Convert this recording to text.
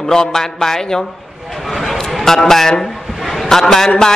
កម្របានបាយញោមអត់បានបាយ។